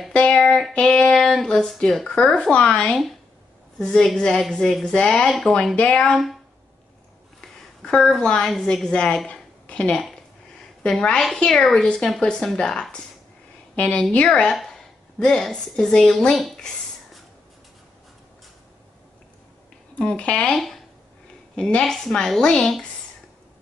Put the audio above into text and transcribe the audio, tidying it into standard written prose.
There, and let's do a curved line, zigzag, zigzag, going down, curved line, zigzag, connect. Then right here, we're just going to put some dots. And in Europe, this is a lynx. Okay? And next to my lynx,